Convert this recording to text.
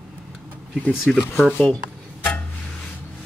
If you can see the purple.